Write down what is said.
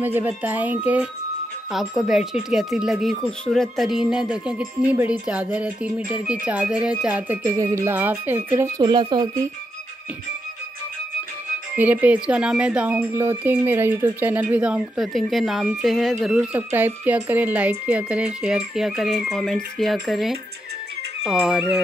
मुझे बताएं कि आपको बेडशीट कैसी लगी। खूबसूरत तरीन है। देखें कितनी बड़ी चादर है, 3 मीटर की चादर है, 4 तकिए के गिलाफ है, सिर्फ 1600 की। मेरे पेज का नाम है the home clothing. मेरा यूट्यूब चैनल भी the home clothing के नाम से है। ज़रूर सब्सक्राइब किया करें, लाइक किया करें, शेयर किया करें, कमेंट्स किया करें और।